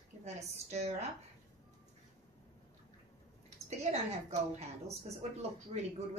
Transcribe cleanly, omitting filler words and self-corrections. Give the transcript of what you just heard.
Give that a stir up. It's pity I don't have gold handles because it would have looked really good.